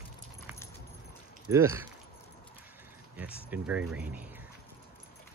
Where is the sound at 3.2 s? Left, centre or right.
Centre.